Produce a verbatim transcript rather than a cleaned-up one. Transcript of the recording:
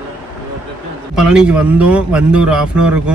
பழனிக்கு வந்தோம். வந்து ஒரு half an hour இருக்கும்.